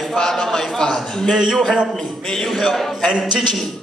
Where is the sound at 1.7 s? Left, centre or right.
Right.